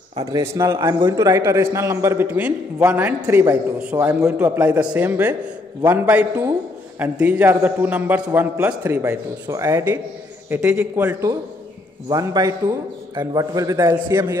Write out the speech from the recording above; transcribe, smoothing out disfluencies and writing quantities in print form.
A rational, I am going to write a rational number between 1 and 3 by 2. So I am going to apply the same way, 1 by 2, and these are the two numbers 1 plus 3 by 2. So add it, it is equal to 1 by 2, and what will be the LCM here?